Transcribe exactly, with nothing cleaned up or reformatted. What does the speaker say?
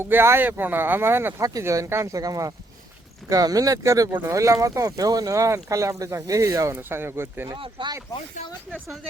ઉગે આયે પણ આમાં હે ને થાકી જવાય, કારણ છે કે આમાં કે મહેનત કરવી પડે. ઓલામાં તો ભેવો ને વાહન ખાલી આપણે ત્યાં બેસી જવાનું સાયો ગોતીને. ભાઈ ભણતા હોત ને સંજય.